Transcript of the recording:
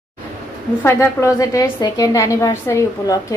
Rufaida ক্লোজেটের second anniversary উপলক্ষে।